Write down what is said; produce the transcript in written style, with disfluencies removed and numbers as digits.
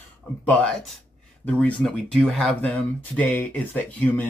But the reason that we do have them today is that